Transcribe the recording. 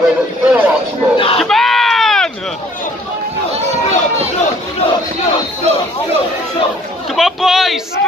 Phil Archibald. Come on! Come on, boys!